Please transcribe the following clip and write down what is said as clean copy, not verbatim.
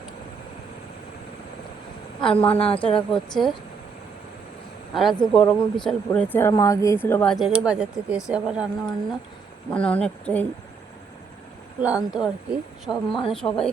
আর মা নাড়াচাড়া করছে। আর আজকে গরমও বিশাল পড়েছে। আর মা গিয়েছিলো বাজারে, বাজার থেকে এসে আবার রান্না বান্না, মানে অনেকটাই ক্লান্ত আর কি সব, মানে সবাই।